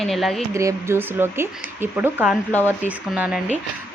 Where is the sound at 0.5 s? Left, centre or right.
Centre.